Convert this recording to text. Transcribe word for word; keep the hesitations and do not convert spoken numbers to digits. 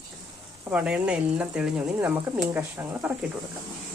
അപ്പോൾ അവിടെ എണ്ണയെല്ലാം തെളിഞ്ഞു വന്നു. ഇനി നമുക്ക് മീൻ കഷ്ണങ്ങൾ പറക്കിയിട്ട് കൊടുക്കാം.